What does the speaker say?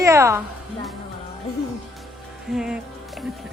യാ.